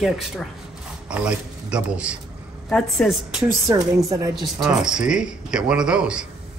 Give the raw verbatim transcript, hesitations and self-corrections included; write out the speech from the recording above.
Extra. I like doubles. That says two servings that I just Ah, took. see? Get one of those.